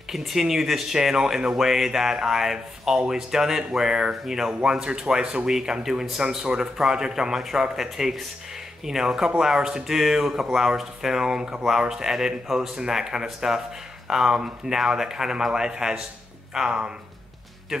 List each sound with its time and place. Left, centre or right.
0.1 s speech: centre; by 16.9 s right